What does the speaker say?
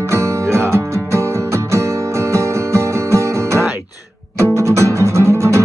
Yeah. Night.